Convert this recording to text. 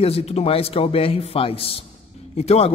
E tudo mais que a OBR faz. Então agora